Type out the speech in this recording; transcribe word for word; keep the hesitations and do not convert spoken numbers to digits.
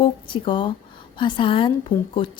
꼭 찍어 화사한 봄꽃.